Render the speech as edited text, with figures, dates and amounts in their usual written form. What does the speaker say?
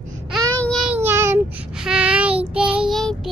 I am hi.